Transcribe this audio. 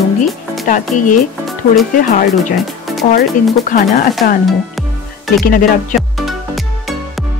लूँगी ताकि ये थोड़े से हार्ड हो जाएं और इनको खाना आसान हो। लेकिन अगर आप